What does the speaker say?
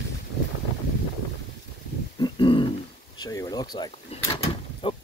Show you what it looks like. Oh.